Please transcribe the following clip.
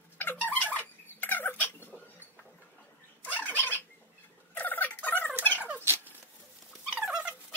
(no speech)